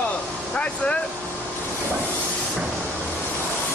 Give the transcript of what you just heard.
开始。